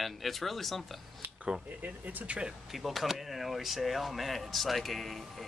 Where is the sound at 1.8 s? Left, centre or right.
Right.